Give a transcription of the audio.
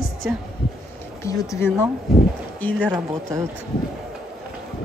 Пьют вино или работают.